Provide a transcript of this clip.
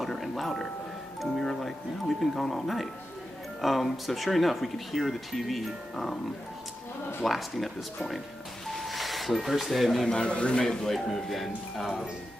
Louder and louder. And we were like, no, we've been gone all night. So sure enough, we could hear the TV blasting at this point. So the first day, me and my roommate Blake moved in.